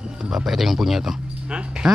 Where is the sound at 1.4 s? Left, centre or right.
Right.